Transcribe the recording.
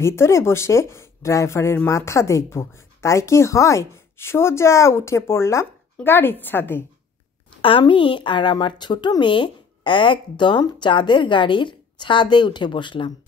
ভিতরে বসে ড্রাইভারের মাথা দেখব, তাই কি হয়? সোজা উঠে পড়লাম গাড়ির ছাদে। আমি আর আমার ছোট মেয়ে একদম চাঁদের গাড়ির ছাদে উঠে বসলাম।